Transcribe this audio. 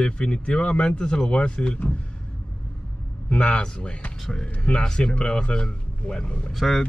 Definitivamente se lo voy a decir. Nas, güey. Sí, Nas siempre va a ser el bueno, güey. O sea,